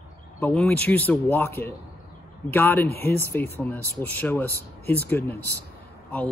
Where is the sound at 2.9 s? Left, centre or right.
Left.